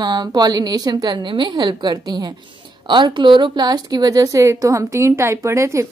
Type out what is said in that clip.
Pollination करने में help करती हैं। और क्लोरोप्लास्ट की वजह से तो हम तीन टाइप पढ़े थे।